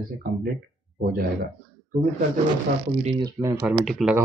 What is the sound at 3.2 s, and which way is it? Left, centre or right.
Speech, centre.